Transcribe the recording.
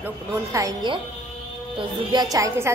लोग रोल खाएंगे। तो जुबिया चाय के साथ।